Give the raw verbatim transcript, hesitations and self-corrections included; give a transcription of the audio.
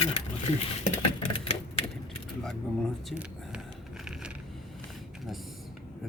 ওকে, একটু লাগবে মনে হচ্ছে। ব্যাস।